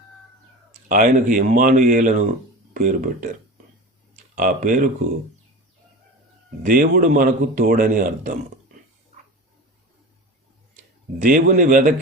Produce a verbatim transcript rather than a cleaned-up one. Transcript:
ఆయనకు ఇమ్మానుయేలను పేరు పెట్టారు. ఆ పేరుకు దేవుడు మనకు తోడని అర్థము. దేవుని వెదకి.